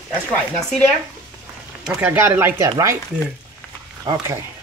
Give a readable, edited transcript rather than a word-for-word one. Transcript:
That's right. Now see there? Okay, I got it like that, right? Yeah. Okay.